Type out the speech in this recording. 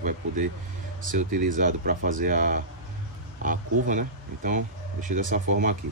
Vai poder ser utilizado para fazer a curva, né? Então, deixei dessa forma aqui.